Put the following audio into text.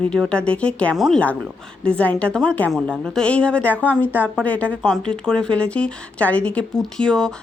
ভিডিওটা দেখে কেমন লাগলো, ডিজাইনটা তোমার কেমন লাগলো। তো এইভাবে দেখো আমি তারপরে এটাকে কমপ্লিট করে ফেলেছি। চারিদিকে পুঁথিও।